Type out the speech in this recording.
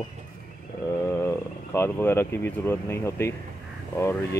खाद वगैरह की भी ज़रूरत नहीं होती। और ये।